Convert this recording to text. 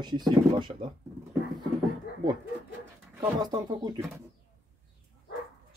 Și simplu așa, da? Bun. Cam asta am făcut eu.